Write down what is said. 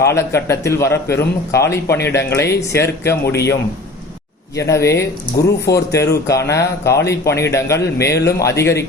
காலகட்டத்தில் வரப்பெறும் காலி பணியிடங்களை சேர்க்க முடியும். எனவே குரூப் 4 தேர்வுக்கான காலி பணியிடங்கள் மேலும் அதிகரிக்க.